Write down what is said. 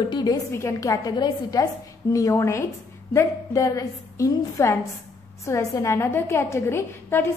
30 days, we can categorize it as neonates. Then there is infants. So there's another category that is